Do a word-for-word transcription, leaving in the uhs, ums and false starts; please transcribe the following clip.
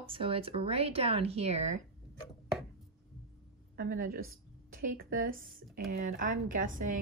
So it's right down here. I'm gonna just take this and I'm guessing.